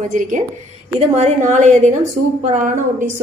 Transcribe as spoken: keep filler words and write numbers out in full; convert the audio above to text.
வச்சிருக்கேன். இதை மாதிரி நாளைய தினம் சூப்பரான ஒரு டிஷ்.